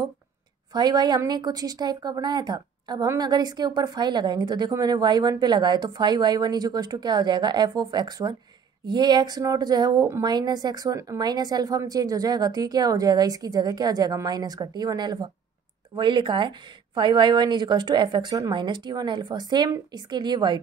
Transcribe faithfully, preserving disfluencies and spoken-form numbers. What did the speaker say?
Phi Y हमने कुछ इस टाइप का बनाया था। अब हम अगर इसके ऊपर फाई लगाएंगे तो देखो मैंने वाई वन पे लगाया तो phi y one is equals to क्या हो जाएगा F of x one. ये एक्स not जो है वो minus x one minus alpha में चेंज हो जाएगा, तो ये क्या हो जाएगा, इसकी जगह क्या हो जाएगा माइनस का T one alpha. वही लिखा है phi y one is equals to f x one minus T one alpha. Same इसके लिए वाई।